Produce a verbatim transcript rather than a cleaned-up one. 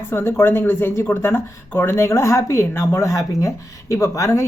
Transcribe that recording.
வந்து குழந்தைங்களுக்கு செஞ்சு கொடுத்தானா குழந்தைங்களும் ஹாப்பி, நம்மளும் ஹாப்பிங்க. இப்போ பாருங்கள்.